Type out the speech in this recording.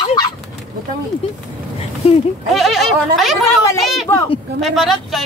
Butang. Ay, ay, ay. Ay, ay, ay, barat kay.